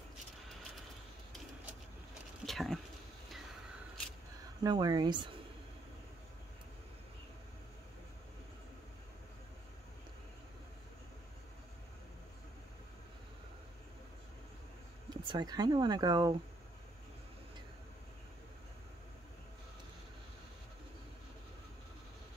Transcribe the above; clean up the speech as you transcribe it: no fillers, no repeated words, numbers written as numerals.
Okay. No worries. So I kind of want to go.